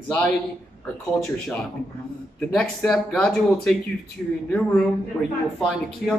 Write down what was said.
Anxiety, or culture shock. The next step, Gadjo will take you to your new room where you will find a key.